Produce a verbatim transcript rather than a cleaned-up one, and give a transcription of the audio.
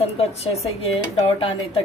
को अच्छे से ये डॉट आने तक।